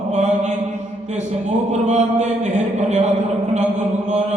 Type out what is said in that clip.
پال جی تے سموہ پریوار تے مہر بھریا ہتھ رکھنا گرو مہاراج۔